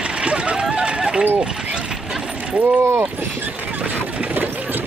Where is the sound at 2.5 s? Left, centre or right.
Right.